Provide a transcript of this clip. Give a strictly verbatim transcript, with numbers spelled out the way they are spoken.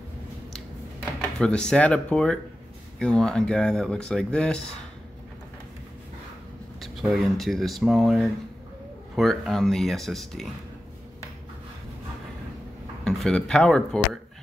For the SATA port, you'll want a guy that looks like this to plug into the smaller port on the S S D. And for the power port,